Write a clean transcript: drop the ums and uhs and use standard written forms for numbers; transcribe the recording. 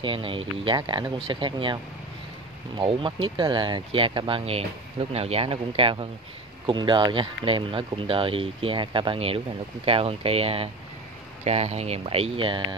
Xe này thì giá cả nó cũng sẽ khác nhau. Mẫu mắc nhất là Kia K3000, lúc nào giá nó cũng cao hơn cùng đời nha. Đây mình nói cùng đời thì Kia K3000 lúc này nó cũng cao hơn Kia K2700 và.